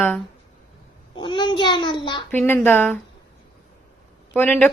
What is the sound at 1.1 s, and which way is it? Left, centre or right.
A child's voice, centre.